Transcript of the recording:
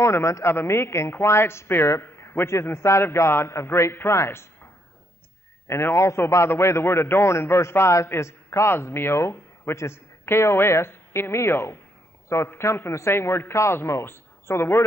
Ornament of a meek and quiet spirit, which is in the sight of God of great price. And then also, by the way, the word adorn in verse 5 is kosmeo, which is Kosmeo. So it comes from the same word cosmos. So the word